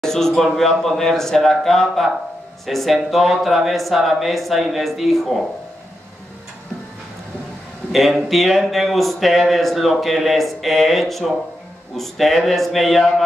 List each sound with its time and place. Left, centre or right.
0.0 s speech: centre
7.9 s speech: centre